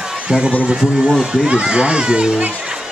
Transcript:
Tackle by number 21, David Weiser.